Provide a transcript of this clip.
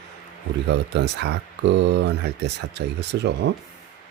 우리가 어떤 사건 할 때 사자 이거 쓰죠.